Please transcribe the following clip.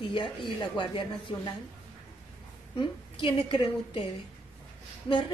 Y la Guardia Nacional. ¿Quiénes creen ustedes? No es.